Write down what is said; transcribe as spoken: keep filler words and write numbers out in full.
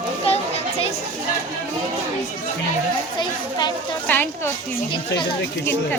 Size size pant. Pant ತೋರಿಸಿ. Skin.